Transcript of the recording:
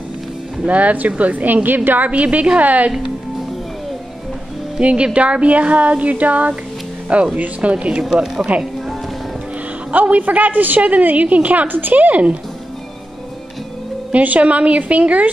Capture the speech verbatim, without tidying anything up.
Loves her books. And give Darby a big hug. You can give Darby a hug, your dog? Oh, you're just gonna look at your book. Okay. Oh, we forgot to show them that you can count to ten. You gonna show Mommy your fingers?